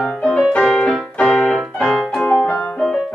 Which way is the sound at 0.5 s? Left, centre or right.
Centre.